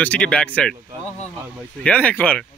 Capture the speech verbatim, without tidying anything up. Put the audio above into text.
University के back side याद है एक बार।